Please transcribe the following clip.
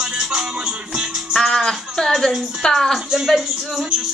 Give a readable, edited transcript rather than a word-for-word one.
Ah, j'aime pas du tout.